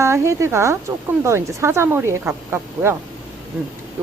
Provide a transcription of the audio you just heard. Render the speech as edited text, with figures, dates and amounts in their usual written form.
헤드가 조금 더 이제 사자머리에 가깝고요.